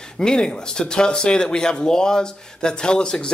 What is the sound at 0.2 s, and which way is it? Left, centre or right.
Speech, centre.